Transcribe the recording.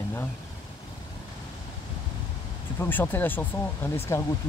Hein. Tu peux me chanter la chanson Un escargot tout